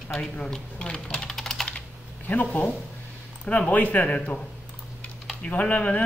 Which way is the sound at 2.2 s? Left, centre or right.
Left.